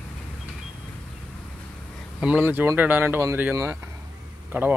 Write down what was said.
നമ്മളിന്ന് ചൂണ്ടയിടാനായിട്ട് വന്നിരിക്കുന്ന കടവാണ്.